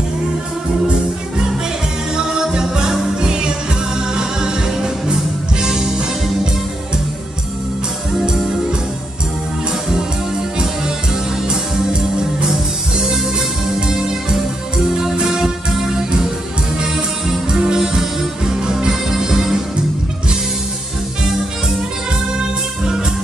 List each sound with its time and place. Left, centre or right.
2.1 s music: right
11.4 s music: right
13.7 s music: right
17.5 s music: right
22.4 s music: right